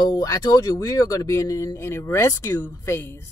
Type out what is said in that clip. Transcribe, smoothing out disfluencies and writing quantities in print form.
So I told you we are going to be in a rescue phase.